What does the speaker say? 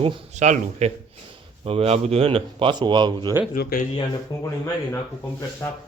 ચાલુ છે. હવે આ બધું છે ને પાછું વાવવું જોઈએ. જો કે હજી આને ફૂંકણી મારીને આખું કમ્પ્લીટ સાફ.